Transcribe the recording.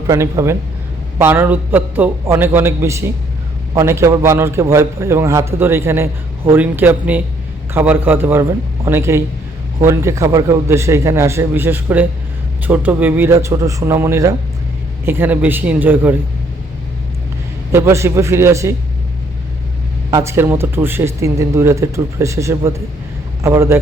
প্রাণী পাবেন। বানর উৎপাত তো অনেক অনেক বেশি, অনেকে আবার বানরকে ভয় পায় এবং হাতে ধরে এখানে হরিণকে আপনি খাবার খাওয়াতে পারবেন। অনেকেই হরিণকে খাবার খাওয়ার উদ্দেশ্যে এখানে আসে, বিশেষ করে ছোট বেবিরা, ছোট সোনামণিরা এখানে বেশি এনজয় করে। এরপর শিপে ফিরে আসি। আজকের মতো ট্যুর শেষ, 3 দিন 2 রাতের ট্যুর প্রায় শেষের পথে। আবারও দেখা।